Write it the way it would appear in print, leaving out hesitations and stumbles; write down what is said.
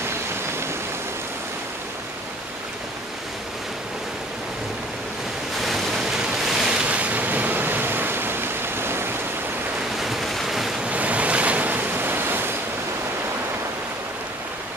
(no speech)